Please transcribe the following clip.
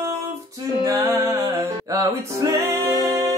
Tonight. Oh, it's late.